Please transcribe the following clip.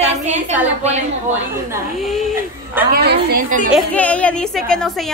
Camisa le ponen orina. Es que ella dice que no se llama.